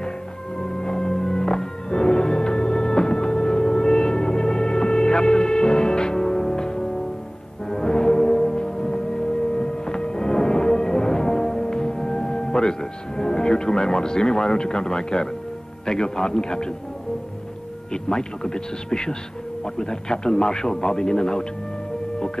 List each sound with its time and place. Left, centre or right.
0.6 s music: left
7.7 s foghorn: left
15.8 s a man's voice: left
17.9 s a man's voice: left